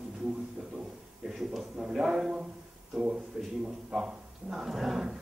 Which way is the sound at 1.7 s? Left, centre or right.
Centre.